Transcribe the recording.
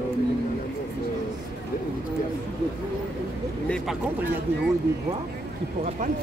Mais par contre, il y a des hauts et des bas qui ne pourra pas le